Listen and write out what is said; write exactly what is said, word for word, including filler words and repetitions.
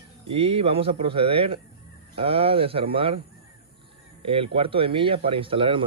Y vamos a proceder a desarmar el cuarto de milla para instalar el